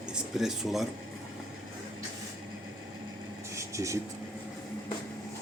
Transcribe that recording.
Espressolar çeşit çeşit.